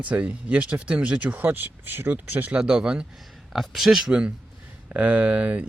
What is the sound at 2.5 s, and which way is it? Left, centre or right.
Speech, centre.